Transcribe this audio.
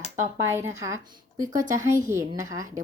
ต่อไปนะคะปุ้ยก็จะให้เห็นนะคะเดี๋ยว